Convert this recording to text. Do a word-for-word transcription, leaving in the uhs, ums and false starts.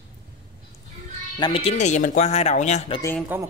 năm mươi chín thì giờ mình qua hai đầu nha. Đầu tiên em có một.